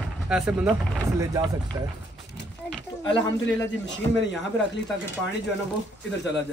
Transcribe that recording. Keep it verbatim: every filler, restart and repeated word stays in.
ऐसे बंदा इसे ले जा सकता है। तो अल्हम्दुलिल्लाह जी, मशीन मैंने यहाँ पे रख ली ताकि पानी जो है ना वो इधर चला जाए।